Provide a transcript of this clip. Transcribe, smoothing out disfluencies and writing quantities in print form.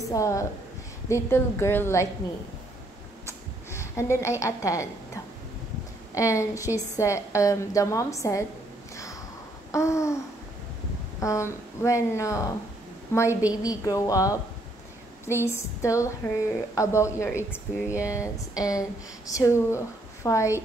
A little girl like me. And then I attend. And she said, the mom said, oh, when my baby grow up, please tell her about your experience and to fight.